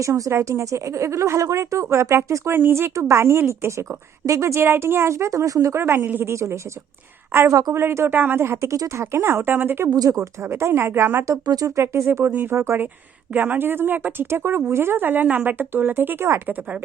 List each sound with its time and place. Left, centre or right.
0.0 s speech: right
5.8 s speech: right
6.3 s speech: right
7.3 s speech: right
8.6 s speech: right
11.4 s speech: right
11.8 s speech: right